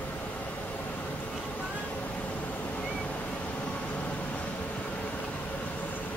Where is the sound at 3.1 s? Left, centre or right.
Left.